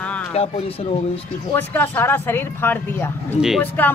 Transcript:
क्या पोजीशन हो गई उसकी? उसका सारा शरीर फाड़ दिया जी। उसका।